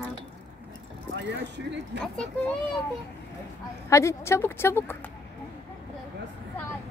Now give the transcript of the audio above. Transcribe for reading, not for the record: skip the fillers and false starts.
Hadi çabuk çabuk.